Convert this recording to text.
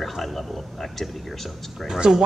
High level of activity here, so it's great. So.